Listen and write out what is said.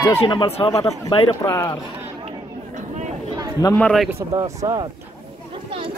Jersey number 6बाट बाहिर प्रहार, number रहेको छ 10-7।